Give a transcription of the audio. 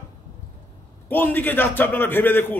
কোন দিকে যাচ্ছে আপনারা ভেবে দেখুন।